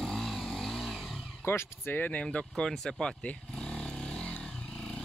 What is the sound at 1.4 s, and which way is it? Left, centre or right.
Speech, left.